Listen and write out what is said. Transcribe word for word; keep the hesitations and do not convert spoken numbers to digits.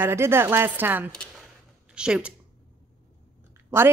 I did that last time. Shoot. Why didn't